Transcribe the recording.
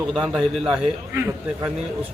योगदान राहिलेलं आहे. प्रत्येकाने.